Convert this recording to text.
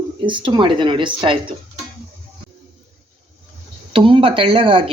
ಇಷ್ಟು ಮಾಡಿದೆ ನೋಡಿ, ಎಷ್ಟಾಯಿತು. ತುಂಬ ತೆಳ್ಳಗಾಗಿ.